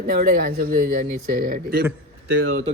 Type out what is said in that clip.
एवढे घाण शब्द निश्चयासाठी. ते तो.